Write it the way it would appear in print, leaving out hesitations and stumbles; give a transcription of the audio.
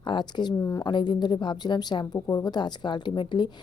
আর আজকে অনেক দিন ধরে ভাবছিলাম শ্যাম্পু করবো, তো আজকে আলটিমেটলি।